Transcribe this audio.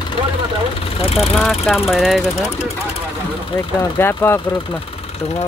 खतरनाक काम भइरहेको छ एकदम व्यापक रूपमा। ढुङ्गा।